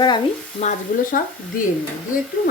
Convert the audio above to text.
এবার আমি মাছগুলো সব দিয়ে নেব, দিয়ে একটু।